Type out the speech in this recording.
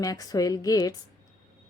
Maxwell Gates.